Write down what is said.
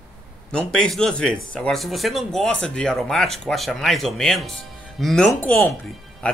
Não pense duas vezes. Agora, se você não gosta de aromático, acha mais ou menos, não compre.